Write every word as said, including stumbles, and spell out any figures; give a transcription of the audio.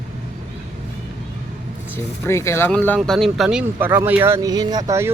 Siyempre, kailangan lang tanim-tanim para mayanihin nga tayo.